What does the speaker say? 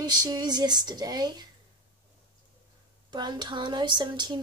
New shoes yesterday. Brantano, 17